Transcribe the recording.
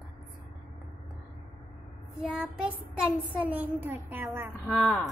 यहाँ पे कंसोनेंट होता है। हाँ।